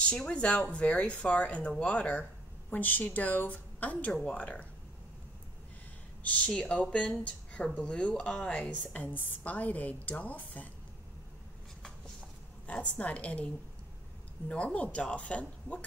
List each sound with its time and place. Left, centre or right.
0.0 s a woman's voice: centre
6.4 s a woman's voice: centre
12.6 s a woman's voice: centre
14.5 s speech: centre